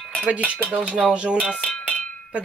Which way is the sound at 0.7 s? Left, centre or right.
Right.